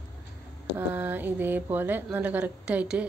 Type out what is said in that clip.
ഇതേപോലെ നല്ല കറക്റ്റായിട്ട്.